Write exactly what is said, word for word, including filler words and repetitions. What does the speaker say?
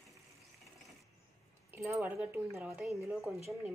ఇలా వడగట్టుకున్న తర్వాత ఇందులో కొంచెం.